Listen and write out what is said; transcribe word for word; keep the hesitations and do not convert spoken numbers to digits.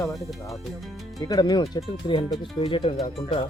వాటికి రాదు. ఇక్కడ మేము చెట్టుకు three hundred rupees pay చేయడం కాకుండా.